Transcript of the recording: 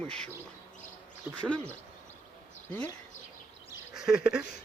İnşallah. Öpüşelim mi? Niye?